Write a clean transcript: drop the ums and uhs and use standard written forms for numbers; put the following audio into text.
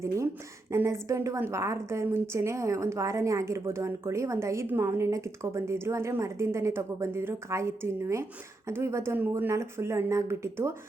ನನ್ನ ಹಸ್ಬೆಂಡು ಒಂದು ವಾರದ ಮುಂಚೆನೇ, ಒಂದು ವಾರನೇ ಆಗಿರ್ಬೋದು ಅಂದ್ಕೊಳ್ಳಿ, ಒಂದು 5 ಮಾವಿನ ಹಣ್ಣು ಕಿತ್ಕೊಬಂದಿದ್ರು. ಅಂದರೆ ಮರದಿಂದನೇ ತೊಗೊಬಂದಿದ್ರು, ಕಾಯಿತ್ತು ಇನ್ನೂ. ಅದು ಇವತ್ತೊಂದು 3-4 ಫುಲ್ ಹಣ್ಣಾಗ್ಬಿಟ್ಟಿತ್ತು.